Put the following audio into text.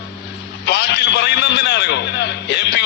പാട്ടിൽ പറയുന്ന എന്തിനാറിയോ? AP.